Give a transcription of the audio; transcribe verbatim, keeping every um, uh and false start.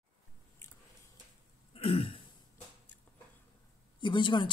이번 시간은.